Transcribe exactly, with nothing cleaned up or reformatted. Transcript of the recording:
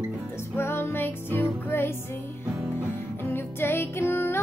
If this world makes you crazy and you've taken.